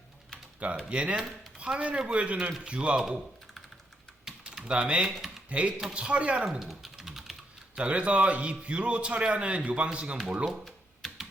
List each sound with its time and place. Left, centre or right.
0.9 s a man's voice: right
3.0 s typing: centre
4.7 s a man's voice: right
5.0 s speech: centre
5.5 s a man's voice: right
6.6 s typing: centre
7.8 s a man's voice: right
10.5 s computer keyboard: centre